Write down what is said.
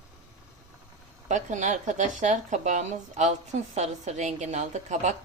Bakın arkadaşlar, kabağımız altın sarısı rengini aldı. Kabak.